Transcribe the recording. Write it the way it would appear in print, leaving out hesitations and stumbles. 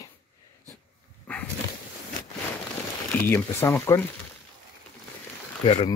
Y empezamos con